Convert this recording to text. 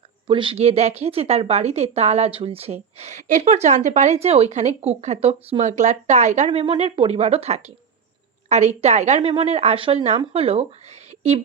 Police গিয়ে দেখে যে তার বাড়িতে তালা ঝুলছে। এরপর জানতে পারে যে ওইখানে কুখ্যাত স্মাগলার টাইগার মেমনের পরিবারও থাকে। আর এই টাইগার মেমনের আসল নাম হলো।